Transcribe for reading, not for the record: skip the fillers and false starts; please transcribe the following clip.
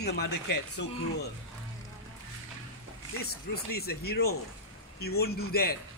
A mother cat, so cruel. This Bruce Lee is a hero. He won't do that.